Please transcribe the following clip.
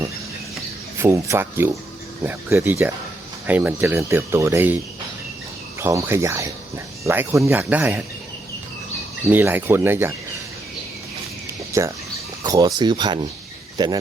ฟูมฟักอยู่นะเพื่อที่จะให้มันเจริญเติบโตได้ พร้อมขยายนะหลายคนอยากได้ฮะ มีหลายคนนะอยาก จะขอซื้อพันธุ์แต่นั่น